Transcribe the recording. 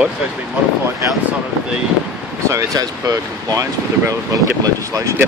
So it's been modified outside of the... So it's as per compliance with the relevant legislation?